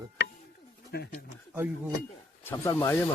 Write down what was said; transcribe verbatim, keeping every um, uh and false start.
아이고, 찹쌀 많이.